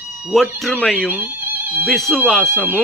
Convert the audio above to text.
ஒற்றுமையும் விசுவாசமும்.